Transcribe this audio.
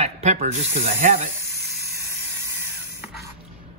Black pepper just because I have it.